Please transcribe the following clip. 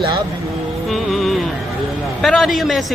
Love you. Pero ano yung message?